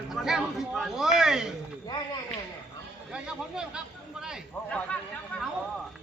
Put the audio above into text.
แค่มึงสิโอ้ย อย่าผมเนี่ยครับคุณบ่ได้ เอา